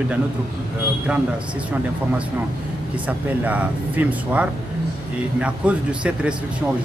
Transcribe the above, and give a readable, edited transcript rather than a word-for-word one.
Dans notre grande session d'information qui s'appelle Film Soir. Mais à cause de cette restriction.